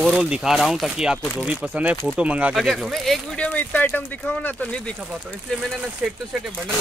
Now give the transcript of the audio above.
Overall दिखा रहा हूँ ताकि आपको जो भी पसंद है फोटो मंगा के देख लो। मैं एक वीडियो में इतना आइटम दिखाऊं ना तो नहीं दिखा पाता हूँ, इसलिए मैंने ना set to set bundle.